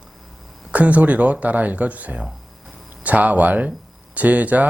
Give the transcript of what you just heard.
큰 소리로 따라 읽어주세요. 자왈, 제자.